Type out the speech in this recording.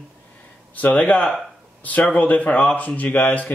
So they got several different options you guys can